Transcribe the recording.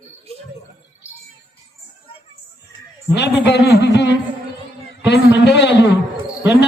या ठिकाणी ही जी काही मंडळी आली यांना.